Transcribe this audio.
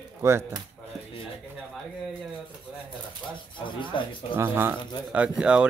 Cuesta. Para evitar que se amargue debería de otro ponerse raspar. Ahorita, sí, pero Ajá. Ahorita.